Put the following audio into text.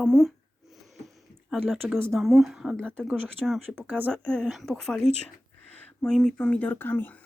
Domu. A dlaczego z domu? A dlatego, że chciałam się pochwalić moimi pomidorkami.